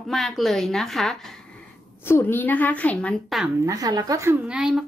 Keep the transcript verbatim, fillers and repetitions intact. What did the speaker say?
มากๆเลยนะคะ สูตรนี้นะคะไขมันต่ำนะคะ แล้วก็ทำง่าย